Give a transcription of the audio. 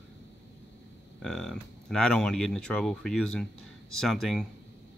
And I don't want to get into trouble for using something.